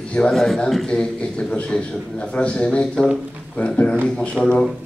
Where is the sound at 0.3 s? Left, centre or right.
Centre.